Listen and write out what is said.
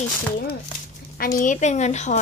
4 ชิ้น อันนี้เป็นเงินทอน